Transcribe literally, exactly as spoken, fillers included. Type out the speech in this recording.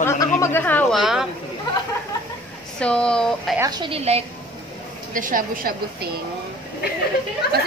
Ako maghahawak. So, I actually like the shabu-shabu thing. Kasi